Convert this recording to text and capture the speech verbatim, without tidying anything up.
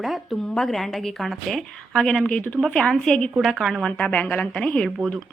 ತುಂಬ ಗ್ರ್ಯಾಂಡಾಗಿ ಕಾಣುತ್ತೆ. ಹಾಗೆ ನಮಗೆ ಇದು ತುಂಬ ಫ್ಯಾನ್ಸಿಯಾಗಿ ಕೂಡ ಕಾಣುವಂಥ ಬ್ಯಾಂಗಲ್ ಅಂತಲೇ ಹೇಳ್ಬೋದು.